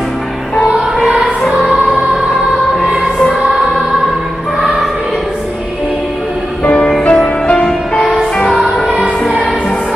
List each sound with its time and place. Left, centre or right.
0.9 s music: centre
2.8 s music: centre
7.0 s music: left
8.8 s music: right